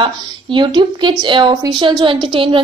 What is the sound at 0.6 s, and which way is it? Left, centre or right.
A woman's voice, right.